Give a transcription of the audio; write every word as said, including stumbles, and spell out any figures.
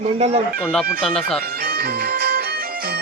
మండలం. కొండాపూర్ తండా సార్.